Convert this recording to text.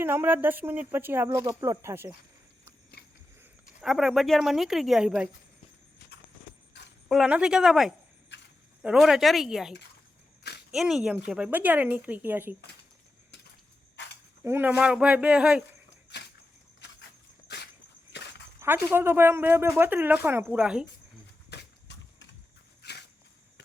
હમણાં 10 મિનિટ પછી આ બ્લોગ અપલોડ થશે. આપણે બજારમાં નીકળી ગયા છીએ ભાઈ. ઓલા નથી કહેતા ભાઈ, રોરે ચરી ગયા છે, એની જેમ છે ભાઈ. બજારે નીકળી ગયા છીએ હું ને મારો ભાઈ બે હઈ. સાચું કહું તો ભાઈ, આમ બે બે 32 લખાણે પૂરા હી.